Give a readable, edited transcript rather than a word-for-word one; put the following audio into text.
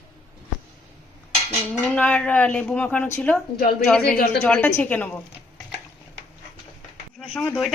নুন আর লেবু মাখানো ছিল, জল বেরিয়েছে, জলটা ছেঁকে নেবো। মশলার সঙ্গে দইটা।